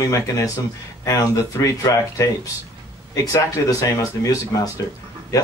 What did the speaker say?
Mechanism and the 3-track tapes. Exactly the same as the Musicmaster. Yes?